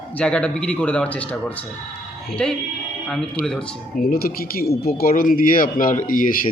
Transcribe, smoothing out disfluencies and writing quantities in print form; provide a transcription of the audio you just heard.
জায়গাটা বিক্রি করে দেওয়ার চেষ্টা করছে। এটাই আমি তুলে ধরছি। মূলত কি কি উপকরণ দিয়ে আপনার ইয়ে?